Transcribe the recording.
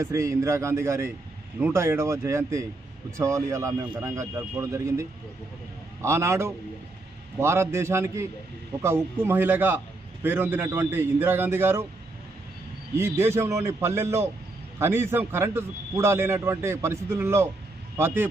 శ్రీ ఇందిరాగాంధీ గారి 107వ జయంతి ఉత్సవాలు ఇలా మేము ఘనంగా జరుపుకోవడం జరిగింది. ఆనాడు భారతదేశానికి ఒక ఉక్కు మహిళగా పేరొందినటువంటి ఇందిరాగాంధీ గారు ఈ దేశంలోని పల్లెల్లో కనీసం కరెంటు కూడా లేనటువంటి పరిస్థితులలో ప్రతి